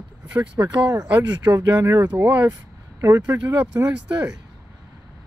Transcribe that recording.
Fixed my car. I just drove down here with the wife, and we picked it up the next day.